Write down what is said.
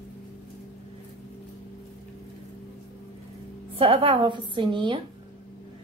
سأضعها في الصينية.